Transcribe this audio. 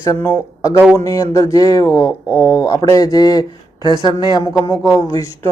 થ્રેસરનું અગાઉની અંદર જે આપણે જે થ્રેસરની અમુક અમુક.